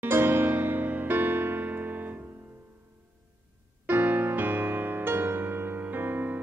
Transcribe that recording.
(no speech)